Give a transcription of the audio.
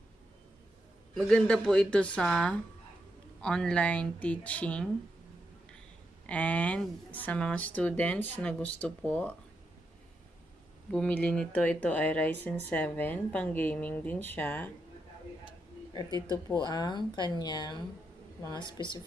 Maganda po ito sa online teaching and sa mga students na gusto po bumili nito. Ito ay Ryzen 7, pang gaming din siya. At ito po ang kanyang mga specifications.